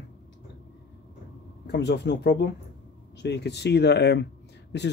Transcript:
Comes off no problem. So you could see that this is